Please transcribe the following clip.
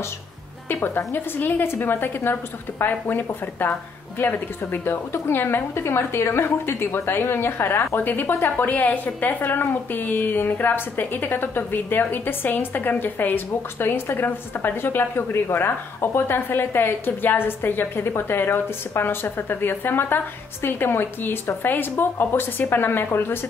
Τίποτα. Νιώθεις λίγα τσιμπηματάκια την ώρα που στο χτυπάει που είναι υποφερτά. Βλέπετε και στο βίντεο. Ούτε κουνιέμαι, ούτε διαμαρτύρομαι, ούτε τίποτα. Είμαι μια χαρά. Οτιδήποτε απορία έχετε, θέλω να μου την γράψετε είτε κάτω από το βίντεο, είτε σε Instagram και Facebook. Στο Instagram θα σας τα απαντήσω απλά πιο γρήγορα. Οπότε αν θέλετε και βιάζεστε για οποιαδήποτε ερώτηση πάνω σε αυτά τα δύο θέματα, στείλτε μου εκεί στο Facebook. Όπως σας είπα, να με ακολουθήσετε.